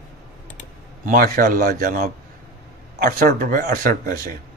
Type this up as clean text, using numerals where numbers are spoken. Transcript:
माशाअल्लाह जनाब, 68 रुपये 68 पैसे।